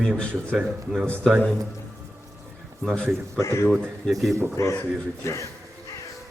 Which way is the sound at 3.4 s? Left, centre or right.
Left.